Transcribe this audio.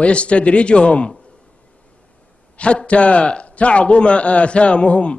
ويستدرجهم حتى تعظم آثامهم.